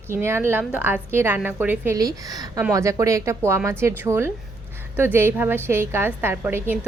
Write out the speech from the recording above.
কিনে আনলাম, তো আজকে রান্না করে ফেলি মজা করে একটা পোয়া মাছের ঝোল। তো যেই ভাবা সেই কাজ। তারপরে কিন্তু